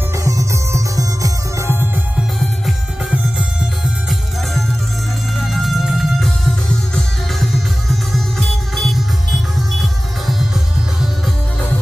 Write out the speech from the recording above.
(no speech)